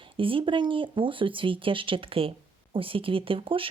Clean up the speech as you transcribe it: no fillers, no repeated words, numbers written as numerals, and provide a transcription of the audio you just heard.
Зібрані у суцвіття щитки. Усі квіти в кошик.